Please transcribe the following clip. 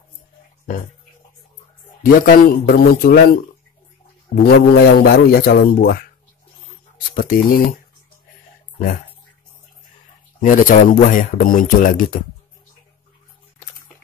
Nah, dia akan bermunculan bunga-bunga yang baru ya, calon buah seperti ini nih. Nah, ini ada calon buah ya, udah muncul lagi tuh.